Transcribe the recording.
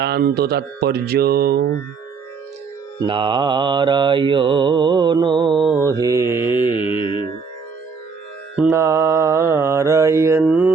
বেদান্ত তাৎপর্য। নারায়ণ হে নারায়ণ।